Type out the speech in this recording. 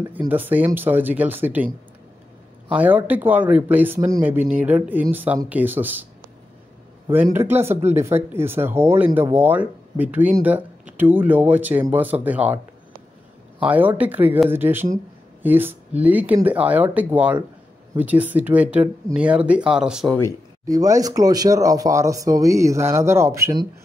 In the same surgical sitting. Aortic valve replacement may be needed in some cases. Ventricular septal defect is a hole in the wall between the two lower chambers of the heart. Aortic regurgitation is leak in the aortic valve, which is situated near the RSOV. Device closure of RSOV is another option.